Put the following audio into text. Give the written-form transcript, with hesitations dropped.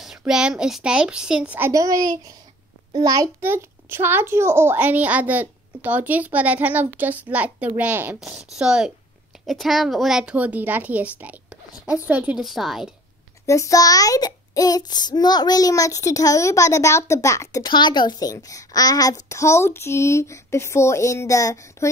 Ram Escape, since I don't really like the Charger or any other Dodgers, but I kind of just like the Ram. So it's kind of what I call the Latiascape. Let's go to the side. The side, it's not really much to tell you, but about the back, the Charger thing. I have told you before in the